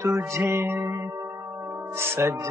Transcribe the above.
तुझे सज।